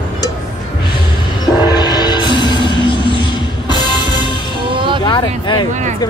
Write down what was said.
We got it. Hey, it's gonna